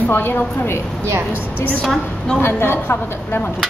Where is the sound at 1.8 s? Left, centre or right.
Centre.